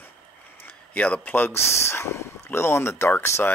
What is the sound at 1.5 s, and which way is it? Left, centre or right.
Speech, left.